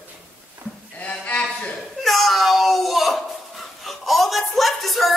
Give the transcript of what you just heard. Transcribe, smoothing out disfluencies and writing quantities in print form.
And action! No! All that's left is her.